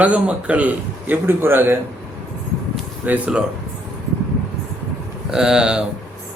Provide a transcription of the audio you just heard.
உலக மக்கள் எப்படி போகிறாங்க? Praise Lord.